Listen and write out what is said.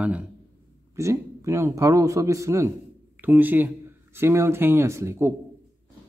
그지? 그냥 바로 서비스는 동시에 simultaneously 꼭.